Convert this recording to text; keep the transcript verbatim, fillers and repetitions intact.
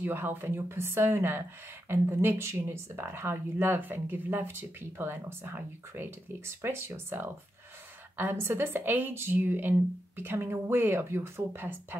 Your health and your persona, and the Neptune is about how you love and give love to people, and also how you creatively express yourself. Um, so this aids you in becoming aware of your thought patterns.